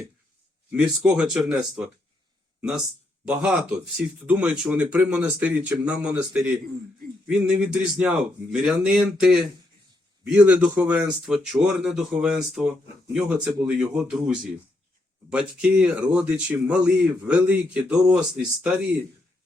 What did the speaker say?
Мирського чернецтва. Нас багато, всі думають, що вони при монастирі чи на монастирі. Він не відрізняв мирянин ти, біле духовенство, чорне духовенство. В нього це були його друзі. Батьки, родичі, малі, великі, дорослі, старі.